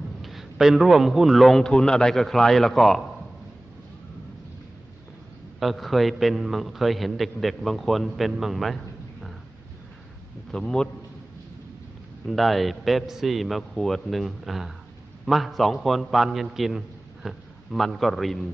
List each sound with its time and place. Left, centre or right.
0.2 s a man's voice: centre
5.6 s a man's voice: centre
10.5 s a man's voice: centre
12.3 s a man's voice: centre